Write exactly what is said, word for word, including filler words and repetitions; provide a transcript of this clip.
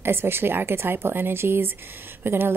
especially archetypal energies. We're gonna